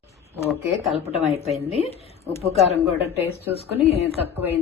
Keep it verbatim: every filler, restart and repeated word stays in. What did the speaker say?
Okay, కలపటం అయిపోయింది. ఉప్పు కారం కూడా టేస్ట్ చూసుకుని తక్కువైంది.